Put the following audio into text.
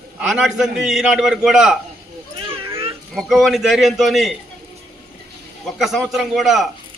ఆనాటి సంధి ఈనాటి వరకు కూడా మొక్కవోని ధైర్యంతో ఒక్క సంవత్సరం కూడా.